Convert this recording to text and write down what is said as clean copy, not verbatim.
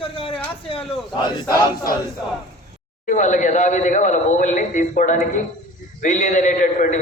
గారి ఆశయాలు. వాళ్ళకి యథావిధిగా వాళ్ళ భూముల్ని తీసుకోవడానికి వీల్లేదనేటటువంటి.